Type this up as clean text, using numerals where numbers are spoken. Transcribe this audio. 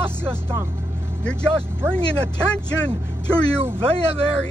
System. They're just bringing attention to you via their